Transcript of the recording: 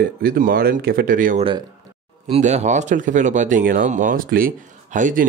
With modern கெஃபெட்டேரியாவோட. இந்த hostel கெஃபேல பார்த்தீங்கன்னா mostly hygienic.